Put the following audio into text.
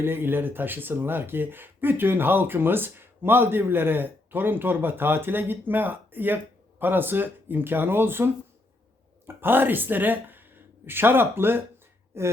İleri taşısınlar ki bütün halkımız Maldivlere torun torba tatile gitmeye parası imkanı olsun. Parislere şaraplı.